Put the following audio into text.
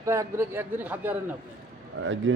একদিনে খাতে পারেন না আপনি? একদিন।